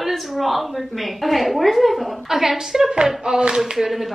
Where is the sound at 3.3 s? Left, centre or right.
Right.